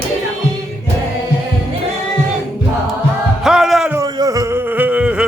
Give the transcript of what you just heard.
할렐루야.